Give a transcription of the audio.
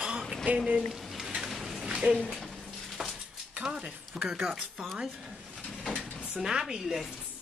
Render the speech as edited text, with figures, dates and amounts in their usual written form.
Park Inn in Cardiff. We're going to go up to 5. St Abbey lifts.